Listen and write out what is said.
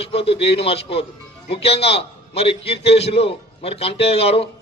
మర్చిపోవద్దు, దేవుని మర్చిపోవద్దు. ముఖ్యంగా మరి కీర్తేశులు మరి కంటయ్య గారు.